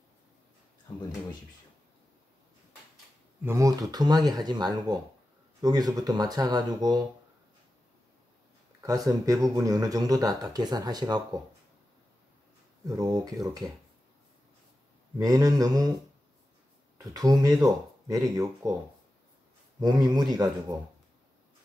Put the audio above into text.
한번 해보십시오. 너무 두툼하게 하지 말고 여기서부터 맞춰가지고 가슴 배 부분이 어느 정도다 딱 계산하셔갖고 요렇게 요렇게. 매는 너무 두툼해도 매력이 없고 몸이 무디 가지고.